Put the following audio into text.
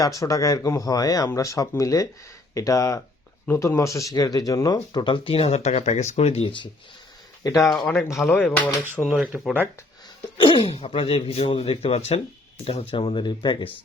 800 টাকা এরকম হয়। আমরা সব মিলে এটা নতুন মৎস্য শিকারীদের জন্য টোটাল 3000 টাকা প্যাকেজ করে দিয়েছি। এটা অনেক ভালো এবং অনেক সুন্দর একটি প্রোডাক্ট। আপনারা যে ভিডিওর মধ্যে দেখতে পাচ্ছেন, এটা হচ্ছে আমাদের এই প্যাকেজ।